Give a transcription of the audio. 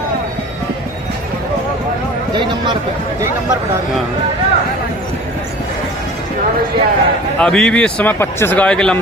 जय नंबर पे। हाँ। अभी भी इस समय 25 गाय के लम।